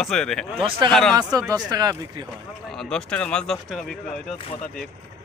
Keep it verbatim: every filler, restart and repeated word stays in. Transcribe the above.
দশ টাকার মাছ তো দশ টাকা বিক্রি হয়। দশ টাকার মাছ দশ টাকা বিক্রি হয়, এটা কথা ঠিক।